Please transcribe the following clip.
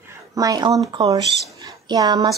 My own course. Ya, Mas.